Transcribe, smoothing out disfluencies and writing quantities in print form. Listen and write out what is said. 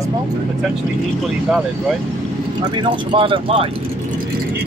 Potentially equally valid, right? I mean, ultraviolet light.